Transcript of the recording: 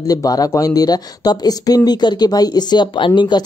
बदले 12 कॉइन दे रहा है। तो आप स्पिन भी करके भाई इससे आप अर्निंग कर।